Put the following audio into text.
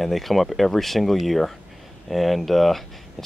And they come up every single year. And